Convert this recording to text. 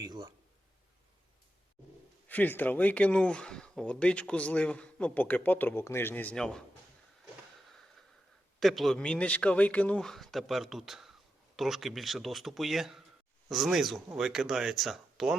Бігла. Фільтра викинув, водичку злив, ну, поки патрубок нижній зняв. Теплообмінничка викинув, тепер тут трошки більше доступу є. Знизу викидається.